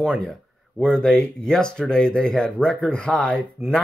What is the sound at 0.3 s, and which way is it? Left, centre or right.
Speech, centre.